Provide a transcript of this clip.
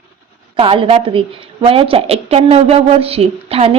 काल रात्री वयाच्या 91व्या वर्षी ठाणे.